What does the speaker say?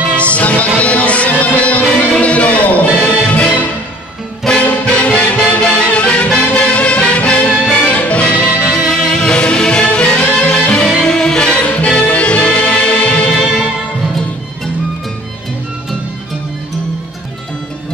Zapatero, zapateo, tunantero.